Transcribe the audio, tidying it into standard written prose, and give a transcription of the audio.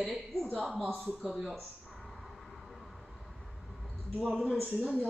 Burada mahsur kalıyor. Duvarların arasından.